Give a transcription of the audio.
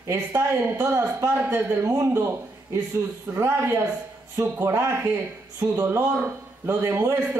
Está en todas partes del mundo y sus rabias, su coraje, su dolor lo demuestra.